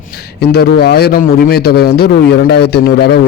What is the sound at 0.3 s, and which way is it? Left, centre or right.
A man's voice, left.